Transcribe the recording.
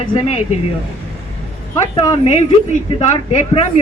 Malzeme ediliyor. Hatta mevcut iktidar deprem